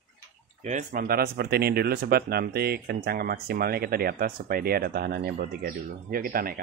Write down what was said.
Oke, sementara seperti ini dulu sobat, nanti kencang maksimalnya kita di atas supaya dia ada tahanannya baut 3 dulu. Yuk kita naik ke